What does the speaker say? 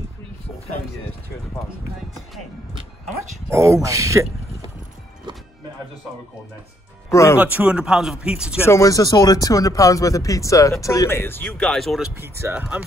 3, 4, 5, 6, 200 pounds. 8, 9, 10. How much? Oh shit. Mate, I've just started recording this. Bro. We've got £200 of pizza. Someone's just ordered £200 worth of pizza. The problem is, you guys order pizza. I'm